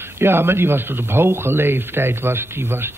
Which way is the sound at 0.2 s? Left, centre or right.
Right.